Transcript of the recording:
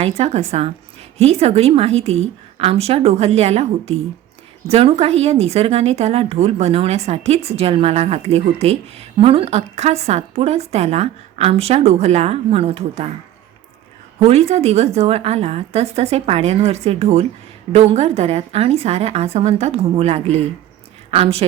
कसा, ही सगळी माहिती आमशा डोहल्याला होती. जणू काही या निसर्गाने त्याला ढोल बनवण्यासाठीच जन्माला घातले होते, म्हणून अख्खा सातपुडाच त्याला आमशा डोहला म्हणत होता. होळीचा दिवस जवळ आला तसतसे पाड्यांवरचे ढोल डोंगर दऱ्यात आणि साऱ्या आसमंतात घुमू लागले. आमशा.